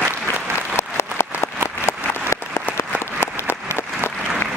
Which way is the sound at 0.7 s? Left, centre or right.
Left.